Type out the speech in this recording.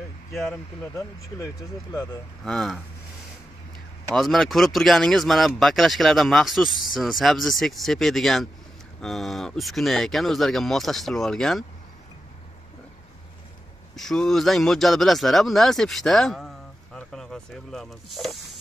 2,5 kilodan 3 kilogacha sepiladi. Ha. Hozir mana ko'rib turganingiz mana baklashkalarda maxsus sabzi sepadigan uskuna ekan, o'zlariga moslashtirib olgan. Shu o'zlaring mo'ljali bilasizlar, ha, bunda sepishda? Ha, har qanaqasiga bilamiz.